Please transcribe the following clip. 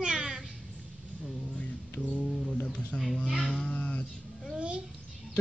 Oh, itu roda pesawat. Itu.